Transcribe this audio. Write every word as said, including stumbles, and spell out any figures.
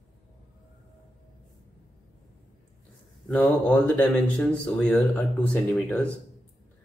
Now all the dimensions over here are two centimeters.